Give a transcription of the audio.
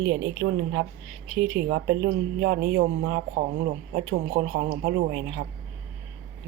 เหรียญอีกรุ่นหนึ่งครับ ที่ถือว่าเป็นรุ่นยอดนิยมนะครับของหลวงวัตถุมงคลของหลวงพ่อรวยนะครับ